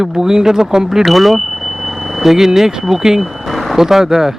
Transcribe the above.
বুকিংটা তো কমপ্লিট হলো, দেখি নেক্সট বুকিং কোথায় দেয়।